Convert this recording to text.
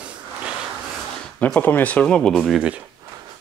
Ну и потом я все равно буду двигать.